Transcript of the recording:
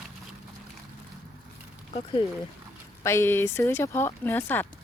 ก็คือ ไปซื้อเฉพาะเนื้อสัตว์